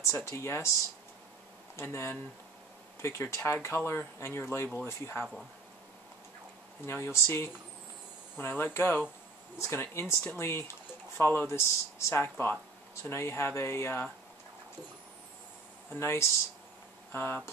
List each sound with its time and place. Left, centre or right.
0.0 s speech: left
1.8 s speech: left
6.9 s speech: left
12.2 s speech: left
15.9 s speech: left